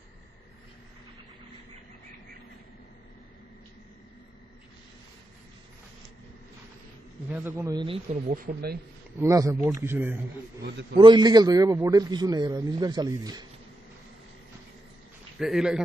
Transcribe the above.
এখানে তো কোনো ইয়ে নেই, কোনো বোর্ড ফোর্ড নাই। না স্যার, বোর্ড কিছু নেই এখানে, পুরো ইলিগেল তো, এরা বোর্ডের কিছু নেই, এরা নিজেদের চালিয়ে দিয়েছে। এই।